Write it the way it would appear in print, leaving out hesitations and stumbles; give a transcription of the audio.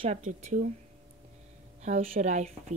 Chapter 2. How Should I Feel?